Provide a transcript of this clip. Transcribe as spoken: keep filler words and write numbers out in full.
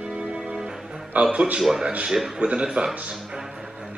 I'll put you on that ship with an advance.